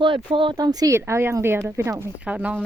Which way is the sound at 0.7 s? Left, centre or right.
Right.